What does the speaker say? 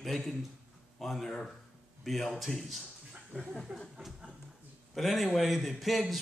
Bacon on their BLTs. But anyway, the pigs